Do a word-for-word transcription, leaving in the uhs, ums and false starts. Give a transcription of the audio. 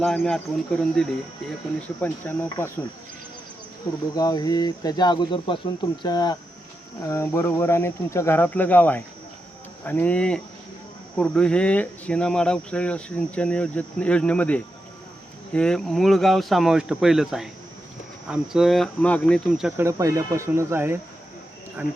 आम्ही आठवण करून दिली की एकोणीसशे पंच्याण्णवपासून कुर्डुगाव हे त्याच्या अगोदरपासून तुमच्या अं, बरोबर आणि तुमच्या घरातलं गाव आहे आणि कुर्डू हे सीना-माढा उपसा सिंचन योज योजनेमध्ये हे मूळ गाव समाविष्ट पहिलंच आहे. आमचं मागणी तुमच्याकडं पहिल्यापासूनच आहे आणि.